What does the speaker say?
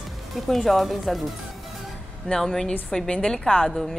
e com jovens adultos. Não, meu início foi bem delicado.